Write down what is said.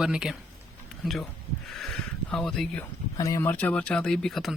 નહીં કેમ. જો, આવો થઈ ગયો. અને એ મરચા બરચા હતા એ બી ખતમ.